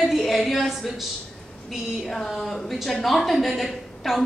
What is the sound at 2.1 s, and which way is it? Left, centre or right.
A woman's voice, centre.